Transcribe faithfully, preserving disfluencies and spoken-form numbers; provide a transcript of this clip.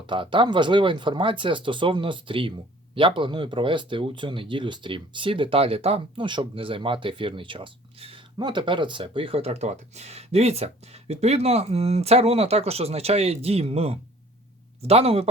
Там важлива інформація стосовно стріму. Я планую провести у цю неділю стрім. Всі деталі там, ну, щоб не займати ефірний час. Ну, а тепер оце, поїхали трактувати. Дивіться, відповідно, ця руна також означає дім. В даному випадку.